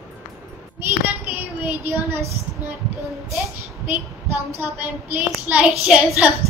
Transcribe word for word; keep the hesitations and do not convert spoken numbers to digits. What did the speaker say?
మీకు కనుక ఈ video నచ్చినట్టుంటే big thumbs up and please like, share, subscribe.